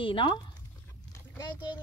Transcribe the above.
เนาะ ได้กิน